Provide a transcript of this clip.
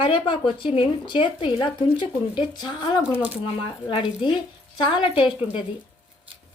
కరివేపాకు వచ్చి మేము చేత్తో ఇలా తుంచుకుంటే చాలా గుమగుమలాడిద్ది, చాలా టేస్ట్ ఉంటుంది.